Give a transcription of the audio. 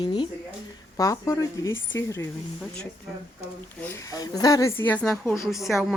Папороть 200 гривень, бачите? Зараз я знаходжуся в